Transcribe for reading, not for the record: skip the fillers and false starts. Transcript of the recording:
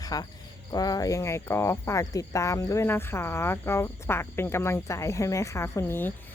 ค่ะ ก็ยังไงก็ฝากติดตามด้วยนะคะ ก็ฝากเป็นกำลังใจให้แม่ค้าคนนี้